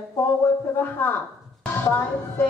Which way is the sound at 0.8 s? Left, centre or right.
Left.